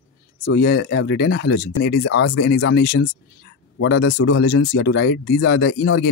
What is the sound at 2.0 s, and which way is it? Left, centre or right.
Speech, left.